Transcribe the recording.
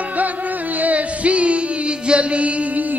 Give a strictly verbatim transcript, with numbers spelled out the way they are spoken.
Gun ऐसी जली।